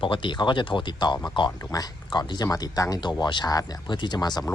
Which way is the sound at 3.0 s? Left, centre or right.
Left.